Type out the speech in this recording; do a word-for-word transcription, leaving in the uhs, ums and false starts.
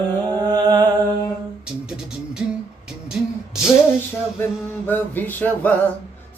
ದ್ವೇಷವೆಂಬ ವಿಷವ.